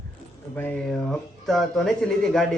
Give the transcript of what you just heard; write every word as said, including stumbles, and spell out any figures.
તો ભાઈ હપ્તા તો નથી લીધી ગાડી.